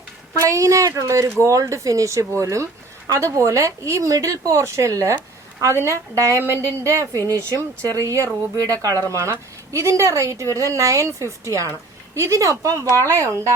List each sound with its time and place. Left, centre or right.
0.4 s a woman's voice: right